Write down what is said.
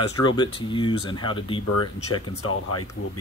Drill bit to use and how to deburr it and check installed height will be